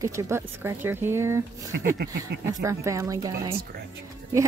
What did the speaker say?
Get your butt scratcher here. That's from Family Guy. Butt scratcher. Yeah.